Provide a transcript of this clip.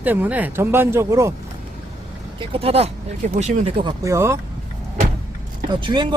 때문에 전반적으로 깨끗하다 이렇게 보시면 될 것 같고요. 주행.